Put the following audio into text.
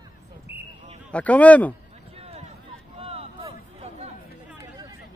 Ah quand même.